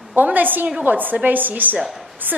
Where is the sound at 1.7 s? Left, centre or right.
Centre.